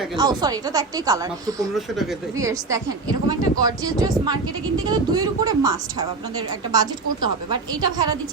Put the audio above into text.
ও sorry, এটা তো একটাই কালার। মাত্র 1500 টাকা। ভিউয়ার্স দেখেন, এরকম একটা গর্জিয়াস ড্রেস মার্কেটে কিনতে গেলে দুইয়ের উপরে মাস্ট হয়, আপনাদের একটা বাজেট করতে হবে। বাট এইটা ভাড়া দিচ্ছে।